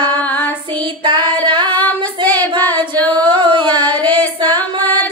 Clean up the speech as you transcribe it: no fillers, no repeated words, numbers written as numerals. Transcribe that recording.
सीताराम से भजो अरे।